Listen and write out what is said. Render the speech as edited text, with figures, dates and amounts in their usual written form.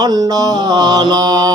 Lo.